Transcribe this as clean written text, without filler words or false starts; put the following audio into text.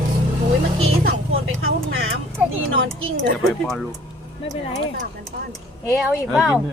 โอ้ยเมื่อกี้สองคนไปเข้าห้องน้ำนี่นอนกิ้งเลย จะไปป้อนลูก ไม่เป็นไร สลับกันป้อน เอเอาอีกเปล่า กิน